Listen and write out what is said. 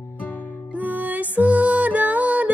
Người xưa đã.